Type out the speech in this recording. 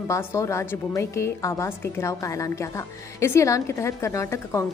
बासवराज बोम्मई के आवास के घेराव का ऐलान किया था। इसी ऐलान के तहत कर्नाटक कांग्रेस।